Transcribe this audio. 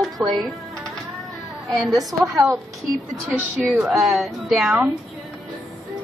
Plate, and this will help keep the tissue down.